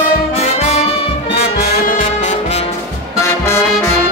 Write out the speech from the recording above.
(no speech)